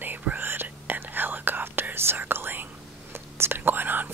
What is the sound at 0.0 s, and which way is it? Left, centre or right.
Whispering, right.